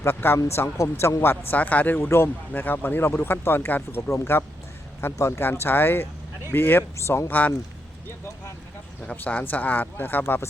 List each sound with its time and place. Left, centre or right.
0.0 s speech: left
2.0 s speech: left
9.0 s speech: centre